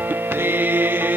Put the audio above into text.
ते।